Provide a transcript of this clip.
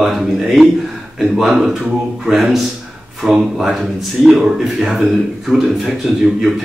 Vitamin A and 1 or 2 grams from vitamin C, or if you have an acute infection, you